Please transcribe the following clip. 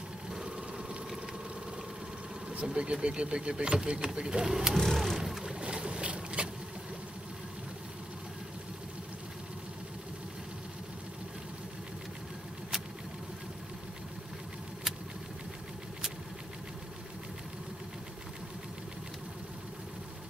Liksom bygge, bygge, bygge, bygge, bygge, bygge.